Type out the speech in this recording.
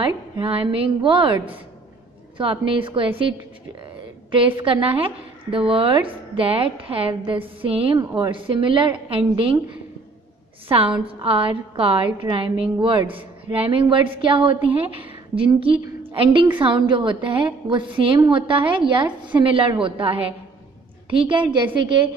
Rhyming words. So आपने इसको ऐसे ट्रेस करना है। The words that have the same or similar ending sounds are called rhyming words. Rhyming words क्या होते हैं? जिनकी एंडिंग साउंड जो होता है वो सेम होता है या सिमिलर होता है, ठीक है। जैसे कि।